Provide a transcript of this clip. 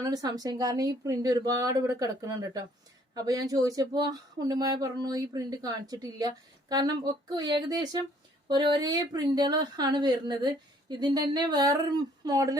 ഒരു സംശയം. കാരണം ഈ പ്രിന്റ് ഒരുപാട് ഇവിടെ കിടക്കുന്നുണ്ട് കേട്ടോ. അപ്പൊ ഞാൻ ചോദിച്ചപ്പോൾ ഉണ്ണിമായ പറഞ്ഞു ഈ പ്രിന്റ് കാണിച്ചിട്ടില്ല. കാരണം ഒക്കെ ഏകദേശം ഒരേ പ്രിന്റുകൾ ആണ് വരുന്നത്. ഇതിന്റെ തന്നെ വേറൊരു മോഡൽ.